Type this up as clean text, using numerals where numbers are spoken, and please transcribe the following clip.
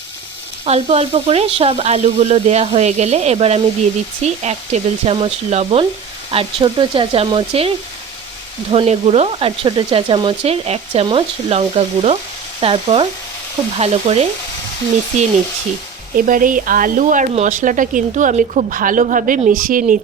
অল্প অল্প করে সব আলুগুলো দেয়া হয়ে গেলে এবার আমি দিয়ে দিচ্ছি 1 টেবিল চামচ লবণ আর ছোটো চা চামচের ধনে গুঁড়ো আর ছোটো চা চামচের 1 চামচ লঙ্কা গুঁড়ো। তারপর খুব ভালো করে মিশিয়ে নিচ্ছি। এবার এই আলু আর মশলাটা কিন্তু আমি খুব ভালোভাবে মিশিয়ে নিচ্ছি।